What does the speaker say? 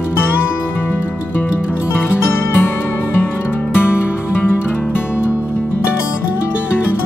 (no speech)